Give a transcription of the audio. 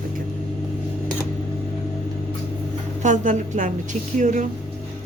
Bakın. Fazlalıklarını çekiyorum.